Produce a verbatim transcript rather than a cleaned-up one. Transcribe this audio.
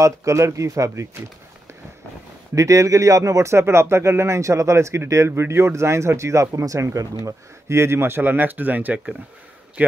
Colour की, fabric की। Detail के लिए आपने व्हाट्सएप पर राब्ता कर लेना, इंशाअल्लाह ताला इसकी detail, video, design, हर चीज़ आपको मैं सेंड कर दूंगा। ये जी माशाल्लाह next design check करें। क्या।